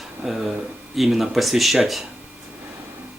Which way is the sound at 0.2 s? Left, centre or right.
Centre.